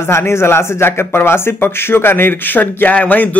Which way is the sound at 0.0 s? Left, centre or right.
Left.